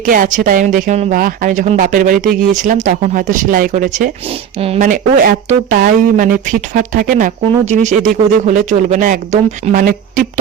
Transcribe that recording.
আছে, তাই আমি দেখে বাহ, আমি যখন বাপের বাড়িতে গিয়েছিলাম তখন হয়তো সেলাই করেছে। মানে ও এতটাই মানে ফিটফাট থাকে না, কোনো জিনিস এদিক ওদিক হলে চলবে না, একদম মানে টিপ।